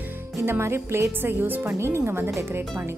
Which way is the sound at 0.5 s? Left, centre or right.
Right.